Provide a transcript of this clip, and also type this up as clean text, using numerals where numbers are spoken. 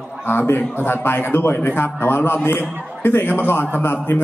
เบรกถัดไปกันด้วยนะครับแต่ว่ารอบนี้พิเศษกันมาก่อนสำหรับทีม